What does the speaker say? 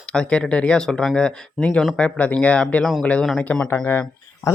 அதை கேட்டுட்டு ரியா சொல்கிறாங்க, நீங்கள் ஒன்றும் பயப்படாதீங்க, அப்படியெல்லாம் உங்களை எதுவும் நினைக்க மாட்டாங்க. அது.